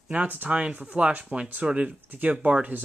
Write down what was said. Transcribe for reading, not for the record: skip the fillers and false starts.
Now it's a tie-in for Flashpoint, sort of to give Bart his